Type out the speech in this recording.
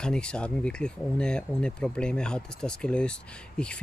Kann ich sagen, wirklich ohne Probleme hat es das gelöst. Ich